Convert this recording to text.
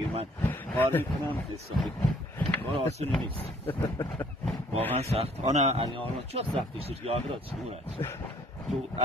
من کار می‌کنم حسابی. کار آسونی نیست. واقعا سخت. آنه علی آرمان چه سختیش یا آخرات. تو.